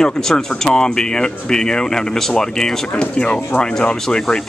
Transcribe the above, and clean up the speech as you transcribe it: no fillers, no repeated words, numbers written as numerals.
Concerns for Tom being out and having to miss a lot of games. Ryan's obviously a great